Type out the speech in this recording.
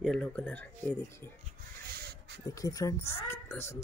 Yellow colour, ये देखिए, देखिए फ्रेंड्स कितना सुंदर।